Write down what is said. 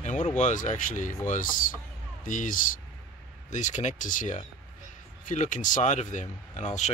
And what it was actually was these connectors here. If you look inside of them, and I'll show